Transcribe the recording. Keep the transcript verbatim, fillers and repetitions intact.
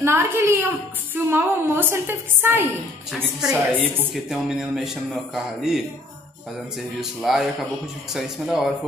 Na hora que ele ia filmar o almoço, ele teve que sair. Tive que sair porque tem um menino mexendo no meu carro ali, fazendo serviço lá, e acabou que eu tive que sair em cima da hora. Foi